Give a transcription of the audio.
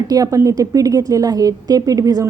आपण इथे पीठ घेतलेलं आहे, ते पीठ भिजवण्यासाठी.